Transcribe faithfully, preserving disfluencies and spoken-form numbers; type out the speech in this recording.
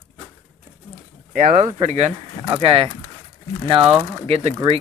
Yeah, that was pretty good. Okay. No, get the Greek.